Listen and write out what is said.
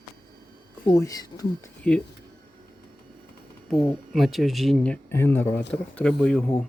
Ось тут є по натяжіння генератора. Треба його.